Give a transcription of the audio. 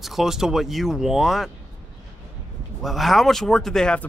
It's close to what you want. Well, how much work did they have to